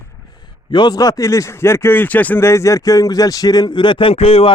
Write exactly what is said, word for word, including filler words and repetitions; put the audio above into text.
Yozgat ili Yerköy ilçesindeyiz. Yerköy'ün güzel şirin üreten köyü var.